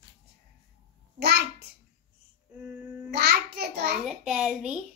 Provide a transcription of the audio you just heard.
घाट। घाट से तो है। Tell me.